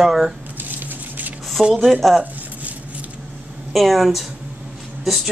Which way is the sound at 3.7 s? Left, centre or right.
Centre.